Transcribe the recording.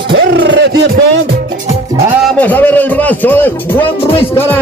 Corre tiempo. Vamos a ver el brazo de Juan Ruiz.